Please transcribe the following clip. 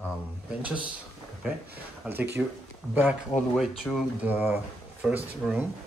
benches. Okay, I'll take you back all the way to the first room.